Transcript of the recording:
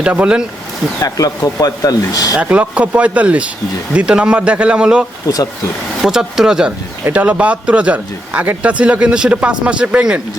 এটা বললেন 1,45,000। 1,45,000। দ্বিতীয় নাম্বার দেখালাম হলো 75। 75,000। এটা হলো 72,000। আগেরটা ছিল কিন্তু সেটা 5 মাসের প্রেগনেন্ট।